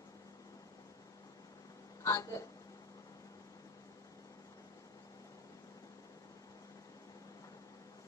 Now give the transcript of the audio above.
Other.